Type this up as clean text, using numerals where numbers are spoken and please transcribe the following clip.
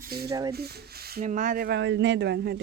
પીવરાવી દી અને મારે નેદવાનું.